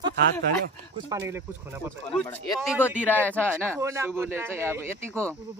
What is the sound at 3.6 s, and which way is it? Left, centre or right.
Speech, centre.